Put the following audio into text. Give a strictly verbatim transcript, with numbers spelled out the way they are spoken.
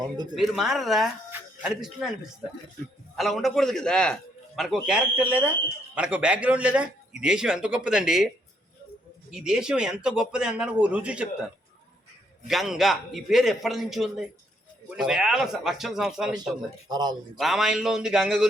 మీరు మారరా అనిపిస్తుందా? అనిపిస్తుందా? అలా ఉండకూడదు కదా. మనకు క్యారెక్టర్ లేదా? మనకు బ్యాక్గ్రౌండ్ లేదా? ఈ దేశం ఎంత గొప్పదండి. ఈ దేశం ఎంత గొప్పది అనడానికి ఒక రుజువు చెప్తాను. గంగా ఈ పేరు ఎప్పటి నుంచి ఉంది? కొన్ని వేల స- లక్షల సంవత్సరాల నుంచి ఉంది. తరాల నుంచి. రామాయణంలో ఉంది గంగ.